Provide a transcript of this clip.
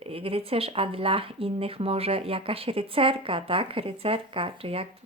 Rycerz, a dla innych może jakaś rycerka, tak? Rycerka, czy jak.